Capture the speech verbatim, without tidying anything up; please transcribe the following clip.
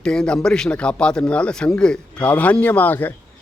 இந்த அம்பரீஷனை காப்பாற்றுனதுனால சங்கு பிராதான்யமாக.